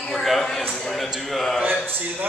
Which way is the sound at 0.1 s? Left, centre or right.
Centre.